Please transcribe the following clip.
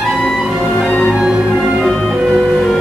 (no speech)